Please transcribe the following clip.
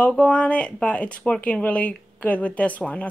Logo on it, but it's working really good with this one.